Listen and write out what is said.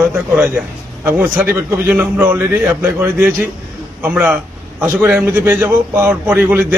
সহায়তা করা যায়। এবং সার্টিফিকেট কপির জন্য আমরা অলরেডি অ্যাপ্লাই করে দিয়েছি। আমরা আশা করি এমনিতে পেয়ে যাব। পাওয়ার পরে এগুলি।